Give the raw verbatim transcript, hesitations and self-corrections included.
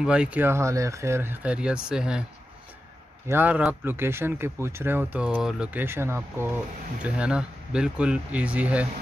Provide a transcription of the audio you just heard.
भाई क्या हाल है, खैर खैरियत से हैं? यार आप लोकेशन के पूछ रहे हो तो लोकेशन आपको जो है ना बिल्कुल इजी है।